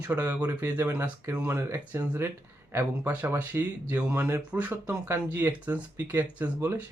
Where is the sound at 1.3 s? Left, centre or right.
Right.